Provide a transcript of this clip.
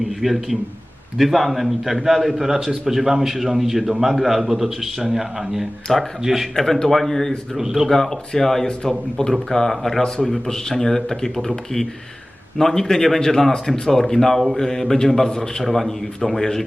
Wielkim dywanem i tak dalej, to raczej spodziewamy się, że on idzie do magla albo do czyszczenia, a nie Tak, gdzieś. Ewentualnie jest druga opcja, jest to podróbka Arrasu i wypożyczenie takiej podróbki. No nigdy nie będzie dla nas tym, co oryginał. Będziemy bardzo rozczarowani w domu, jeżeli